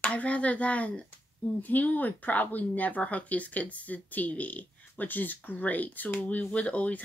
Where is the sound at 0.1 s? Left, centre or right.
Left.